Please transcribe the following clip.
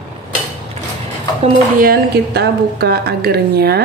Kemudian kita buka agarnya.